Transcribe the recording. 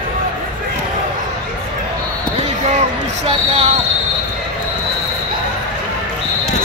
There you go. Reset now.